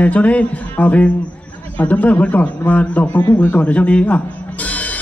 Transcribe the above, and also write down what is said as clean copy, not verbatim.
ช่วงนี้เอาเพลง เริ่มกันก่อนมาดอกผักบุ้งกันก่อนในช่วงนี้อ่ะ